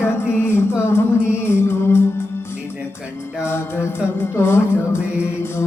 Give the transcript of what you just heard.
ದೀಪವು ನೀನು, ನಿನ್ನ ಕಂಡಾಗ ಸಂತೋಷವೇನು.